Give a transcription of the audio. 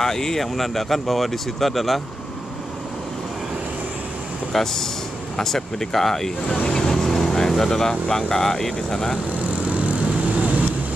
KAI yang menandakan bahwa di situ adalah bekas aset milik KAI. Nah, itu adalah plang KAI di sana.